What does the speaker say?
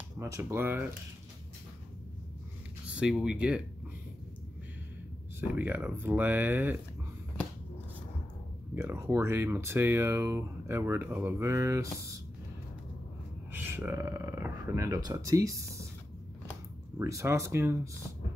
Much obliged. See what we get. See, we got a Vlad. We got a Jorge Mateo, Edward Olivares, Fernando Tatis, Rhys Hoskins.